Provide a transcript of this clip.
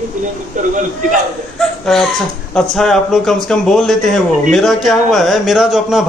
अच्छा अच्छा है, आप लोग कम से कम बोल लेते हैं। वो मेरा क्या हुआ है, मेरा जो अपना।